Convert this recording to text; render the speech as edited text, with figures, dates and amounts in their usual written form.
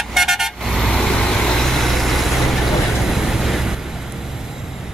(no speech)